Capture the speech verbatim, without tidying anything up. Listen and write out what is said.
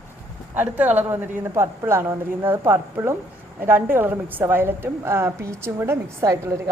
അടുത്ത കളർ വന്നിരിക്കുന്നത് പർപ്പിളാണ് വന്നിരിക്കുന്നത്. അത് പർപ്പിളും രണ്ട് കളർ മിക്സ്, വയലറ്റും പീച്ചും കൂടെ മിക്സ് ആയിട്ടുള്ളൊരു.